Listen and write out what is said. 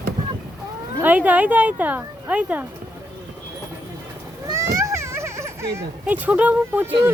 এই তো, এই তো, এই তো, এই তো, এই ছোট বাবু প্রচুর।